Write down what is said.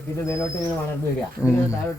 പിന്നെ മേലോട്ട് ഇങ്ങനെ വളർന്നു വരിക, പിന്നെ താഴോട്ട്.